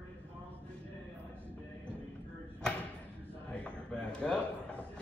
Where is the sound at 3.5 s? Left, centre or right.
Centre.